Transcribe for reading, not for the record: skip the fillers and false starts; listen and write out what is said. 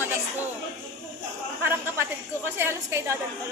Madam ko. Parang kapatid ko kasi halos kay dadan ko.